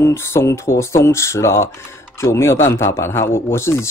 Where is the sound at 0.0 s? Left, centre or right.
Left.